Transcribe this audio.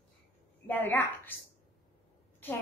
The dogs can.